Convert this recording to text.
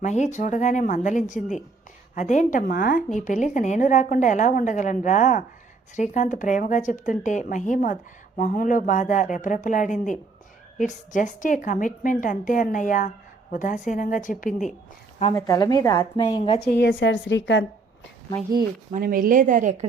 మహి చూడగానే మందలించింది. అదేంటమ్మా, నీ పెళ్ళికి నేను రాకుండా ఎలా ఉండగలనురా? శ్రీకాంత్ ప్రేమగా చెప్తుంటే మహి మొహంలో బాధ రెపరెపలాడింది. It's just a commitment అంతే అన్నయ్య, ఉదాసీనంగా చెప్పింది. ఆమె తల మీద ఆత్మీయంగా చెయ్యేశాడు శ్రీకాంత్. మహి, మనం వెళ్ళేదారి ఎక్కడ?